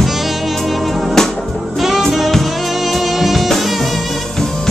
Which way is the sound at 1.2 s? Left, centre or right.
Centre.